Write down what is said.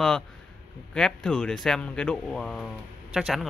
ghép thử để xem cái độ chắc chắn của.